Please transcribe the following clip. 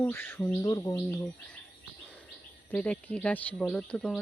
সুন্দর গন্ধ। তো এটা কী গাছ বলো তো তোমরা?